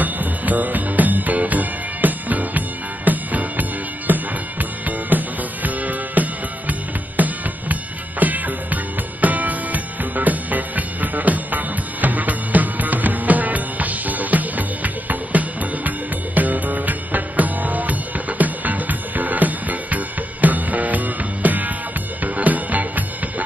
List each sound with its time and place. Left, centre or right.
0.0 s music: right